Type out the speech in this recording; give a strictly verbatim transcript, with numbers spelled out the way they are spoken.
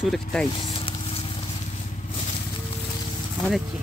Que tá isso. Olha aqui.